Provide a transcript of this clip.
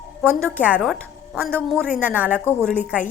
ಒಂದು ಕ್ಯಾರೆಟ್, ಒಂದು 3ರಿಂದ 4 ಹುರುಳಿಕಾಯಿ.